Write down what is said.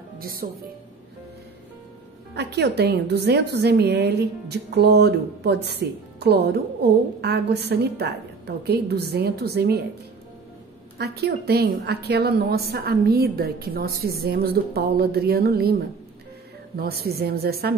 Dissolver. Aqui eu tenho 200 ml de cloro, pode ser cloro ou água sanitária, tá ok? 200 ml. Aqui eu tenho aquela nossa amida que nós fizemos do Paulo Adriano Lima. Nós fizemos essa